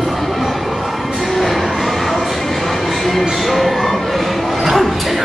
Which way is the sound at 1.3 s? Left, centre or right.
Centre.